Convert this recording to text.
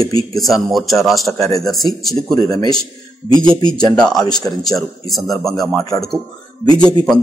కిసాన్ మోర్చా రాష్ట్ర కార్యదర్శి చిలుకూరి రమేష్ బీజేపీ జెండా ఆవిష్కరించారు. ఈ సందర్భంగా మాట్లాడుతూ బీజేపీ